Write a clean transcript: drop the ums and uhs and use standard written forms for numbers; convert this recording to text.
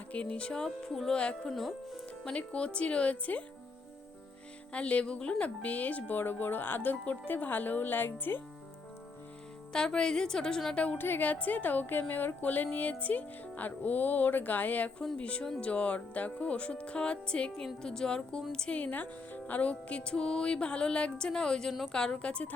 পাকেনি, সব ফুলও এখনও মানে কচি রয়েছে। আর লেবুগুলো না বেশ বড় বড়, আদর করতে ভালোও লাগছে। তারপরে এই যে ছোটো সোনাটা উঠে গেছে, তা ওকে আমি আবার কোলে নিয়েছি। আর ওর গায়ে এখন ভীষণ জ্বর, দেখো ওষুধ খাওয়াচ্ছে কিন্তু জ্বর কমছেই না। আর ও কিছুই ভালো লাগছে না, ওই জন্য কারোর কাছে।